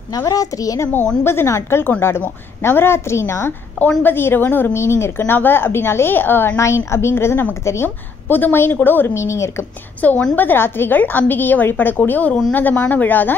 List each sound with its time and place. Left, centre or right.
0.3 s a woman's voice: left
1.2 s a woman's voice: left
10.0 s a woman's voice: centre